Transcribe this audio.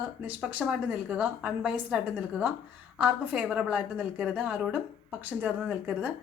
നിഷ്പക്ഷമായിട്ട് നിൽക്കുക, അൺബയസ്ഡ് ആയിട്ട് നിൽക്കുക, ആർക്കും ഫേവറബിൾ ആയിട്ട് നിൽക്കരുത്, ആരോടും പക്ഷം ചേർന്ന് നിൽക്കരുത്.